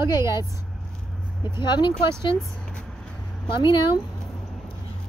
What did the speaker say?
Okay guys, if you have any questions, let me know.